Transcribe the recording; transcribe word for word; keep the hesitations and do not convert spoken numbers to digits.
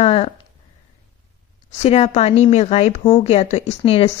सिरा पानी में गायब हो गया तो इसने रस्सी।